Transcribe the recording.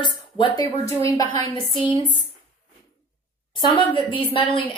What they were doing behind the scenes. Some of these meddling